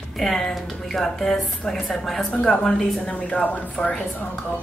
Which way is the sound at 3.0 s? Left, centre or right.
Left.